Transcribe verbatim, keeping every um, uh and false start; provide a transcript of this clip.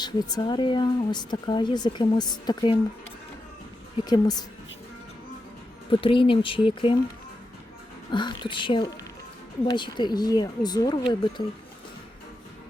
Швейцарія, ось така є з якимось таким, якимось потрійним чи яким. А, тут ще, бачите, є узор вибитий.